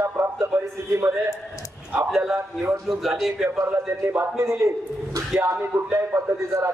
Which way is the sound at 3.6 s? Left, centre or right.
Right.